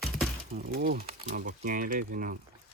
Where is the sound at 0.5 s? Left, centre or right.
Right.